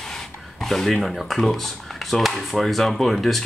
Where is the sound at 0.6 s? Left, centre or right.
Centre.